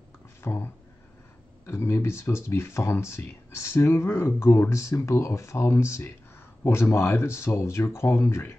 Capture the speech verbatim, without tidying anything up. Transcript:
Fon- maybe it's supposed to be fancy. Silver or gold, simple or fancy. What am I that solves your quandary?